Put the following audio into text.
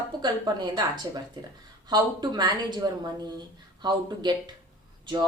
ತಪ್ಪು ಕಲ್ಪನೆಯಿಂದ ಆಚೆ ಬರ್ತೀರ. How to manage your money, how to get job.